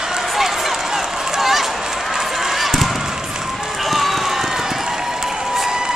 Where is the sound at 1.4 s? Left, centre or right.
Centre.